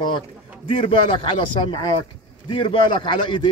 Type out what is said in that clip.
دير بالك على سمعك، دير بالك على ايديك.